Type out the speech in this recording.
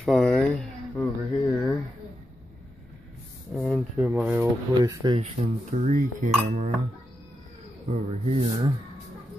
Over here, and to my old PlayStation 3 camera over here.